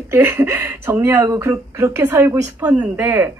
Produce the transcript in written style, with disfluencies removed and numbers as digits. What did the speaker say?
이렇게 정리하고 그렇게 살고 싶었는데.